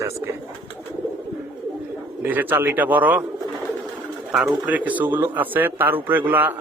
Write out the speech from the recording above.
আজকে। নিচে চালিটা বড়, তার উপরে কিছুগুলো আছে, তার উপরে গুলা।